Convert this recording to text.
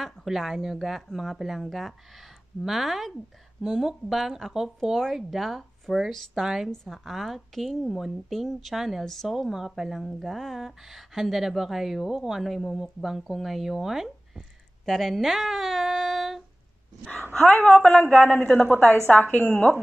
Hulaan nyo ga, mga palangga. Magmumukbang ako for the first time sa aking munting channel. So, mga palangga, handa na ba kayo kung ano imumukbang ko ngayon? Tara na! Hi mga palangga, nandito na po tayo sa aking mukbang.